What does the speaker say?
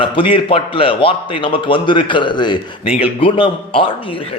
புதிய ஏற்பாட்டில் வார்த்தை நமக்கு வந்திருக்கிறது, நீங்கள் குணம் ஆனீர்கள்.